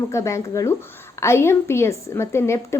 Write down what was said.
ಪ್ರಮುಖ ಬ್ಯಾಂಕ್ಗಳು IMPS ಮತ್ತು ನೆಫ್ಟ್.